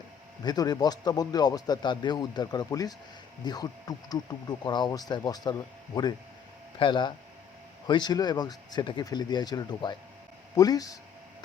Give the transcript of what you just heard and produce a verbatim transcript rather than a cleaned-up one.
ভেতরে বস্তাবন্দি অবস্থায় তার দেহ উদ্ধার করে পুলিশ। দেহ টুকরো টুকরো করা অবস্থায় বস্তার ভরে ফেলা হয়েছিল এবং সেটাকে ফেলে দেওয়া হয়েছিল ডোবায়। পুলিশ।